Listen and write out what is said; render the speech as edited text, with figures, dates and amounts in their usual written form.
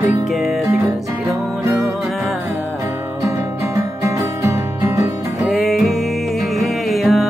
Together 'cause we don't know how. Hey,